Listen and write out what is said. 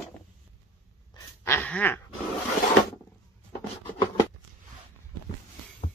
Aha.